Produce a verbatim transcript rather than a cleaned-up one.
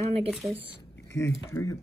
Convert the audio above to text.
I wanna get this. Okay, hurry up.